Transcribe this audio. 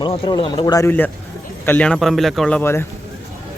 നമ്മൾ മാത്രമേ ഉള്ളൂ, നമ്മുടെ കൂടെ ആരുമില്ല. കല്യാണപ്പറമ്പിലൊക്കെ ഉള്ള പോലെ.